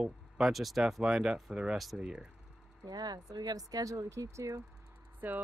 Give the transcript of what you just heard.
Bunch of stuff lined up for the rest of the year. Yeah, so we got a schedule to keep to. So.